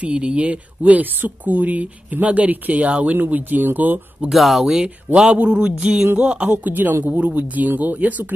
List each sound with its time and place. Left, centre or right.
0.0 s speech: right
4.3 s speech: centre
4.6 s speech: centre
6.5 s speech: right